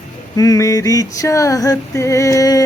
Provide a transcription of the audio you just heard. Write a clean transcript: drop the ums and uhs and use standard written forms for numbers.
मेरी चाहते।